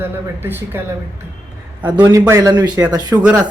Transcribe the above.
भेटतं, शिकायला भेटतं. दोन्ही बैलांविषयी आता शुगर.